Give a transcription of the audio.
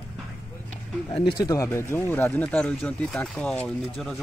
ନିଶ୍ଚିତ ଭାବେ ଯେଉଁ ରାଜନେତା ରହିଛନ୍ତି ତାଙ୍କ ନିଜର।